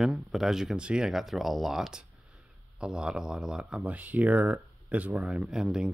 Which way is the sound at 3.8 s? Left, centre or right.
Right.